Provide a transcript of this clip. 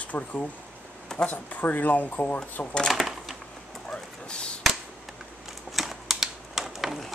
Pretty cool. That's a pretty long cord so far. Alright, this.